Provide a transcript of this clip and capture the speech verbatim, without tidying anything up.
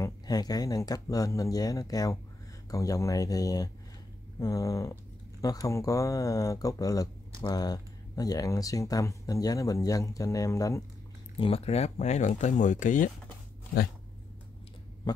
Hai cái nâng cấp lên nên giá nó cao. Còn dòng này thì uh, nó không có cốt trợ lực và nó dạng xuyên tâm nên giá nó bình dân cho anh em đánh. Nhưng mắt ráp máy vẫn tới mười ki lô gam. Đây.